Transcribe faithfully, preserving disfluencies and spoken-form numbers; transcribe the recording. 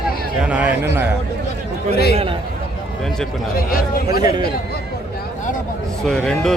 ఏనా, ఎన్ని ఉన్నాయా? ఏం చెప్పినారు? పదిహేడు వేలు. సో రెండు.